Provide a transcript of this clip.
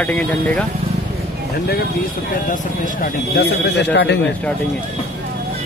Starting है झंडे का? झंडे का 20 रुपये, 10 रुपये स्टार्टिंग, 10 रुपये से स्टार्टिंग है। स्टार्टिंग है।